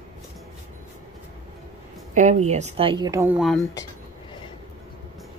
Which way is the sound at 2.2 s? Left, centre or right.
Right.